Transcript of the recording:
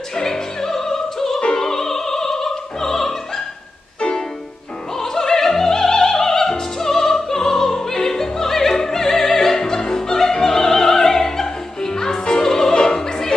Take you to Hong Kong, but I want to go with my friend. I find he asks who, I say.